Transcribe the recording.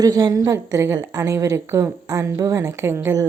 முருகன் பக்தர்கள் அனைவருக்கும் அன்பு வணக்கங்கள்.